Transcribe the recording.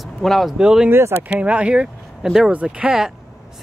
When I was building this, I came out here and there was a cat.